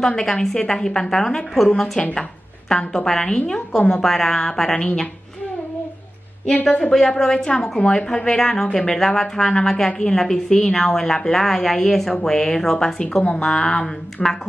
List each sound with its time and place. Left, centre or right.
0.0 s a woman's voice: centre
1.7 s a woman's voice: left
6.4 s a woman's voice: centre